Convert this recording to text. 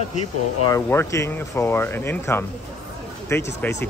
People are working for an income. They just basically